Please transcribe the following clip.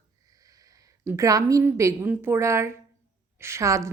গ্রামীণ বেগুন পোড়ার স্বাদ।